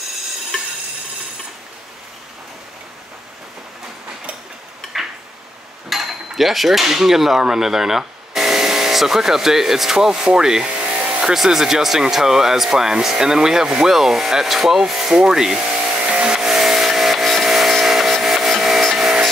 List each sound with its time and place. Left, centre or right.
0.5 s a sound: centre
5.9 s speech: centre
10.8 s car: right
11.3 s speech: centre
15.1 s a sound: centre; by 16.2 s right
16.2 s vehicle: centre